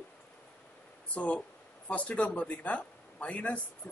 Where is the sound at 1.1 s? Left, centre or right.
Left.